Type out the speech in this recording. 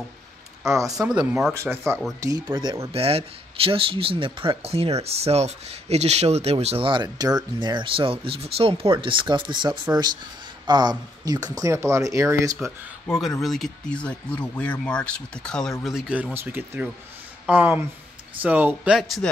Some of the marks that I thought were deep or that were bad, just using the prep cleaner itself, it just showed that there was a lot of dirt in there. So it's so important to scuff this up first. You can clean up a lot of areas, but we're going to really get these like little wear marks with the color really good once we get through. So back to that.